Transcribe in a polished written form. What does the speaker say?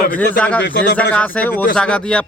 যে জায়গা আছে ও জায়গা দিয়ে।